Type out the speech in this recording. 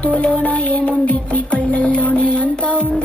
లోన ఏముంది, నీ కళ్ళల్లోనే అంతా ఉంది.